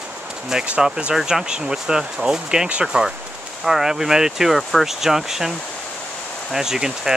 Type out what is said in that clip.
Next stop is our junction with the old gangster car. Alright, we made it to our first junction. As you can tell,